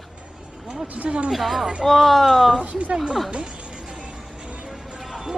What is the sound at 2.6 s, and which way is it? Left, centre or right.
Speech, right.